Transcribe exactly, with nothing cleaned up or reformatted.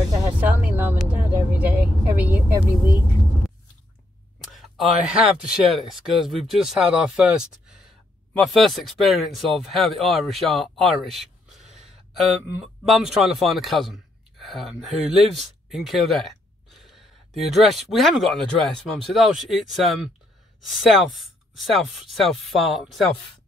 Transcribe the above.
I saw my mum and dad every day, every every week. I have to share this because we've just had our first, my first experience of how the Irish are Irish. Uh, Mum's trying to find a cousin um, who lives in Kildare. The address, we haven't got an address. Mum said, oh, it's um, south, south, south, far, south.